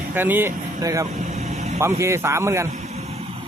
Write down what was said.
แค่นี้นะครับ ปั๊ม K3 เหมือนกัน